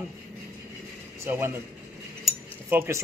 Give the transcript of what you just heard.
So when the focus